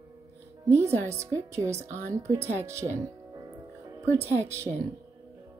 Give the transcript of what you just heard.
These are scriptures on protection. Protection.